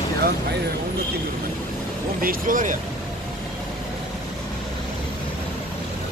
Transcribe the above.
Ya. Hayır, 14 diye biliyorum ben. Oğlum değiştiriyorlar ya.